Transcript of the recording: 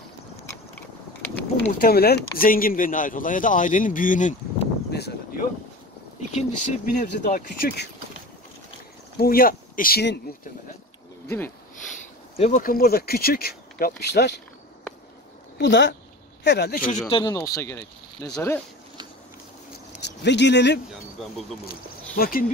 Bu muhtemelen zengin birine ait olan ya da ailenin büyüğünün mezarı diyor. İkincisi bir nebze daha küçük. Bu ya eşinin muhtemelen, değil mi? Ve bakın burada küçük yapmışlar. Bu da herhalde çocuklarının olsa gerek mezarı. Ve gelelim. Yalnız ben buldum bunu. Bakın.